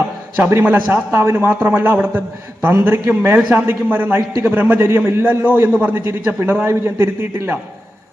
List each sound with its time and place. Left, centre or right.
0.3 s a man's voice: right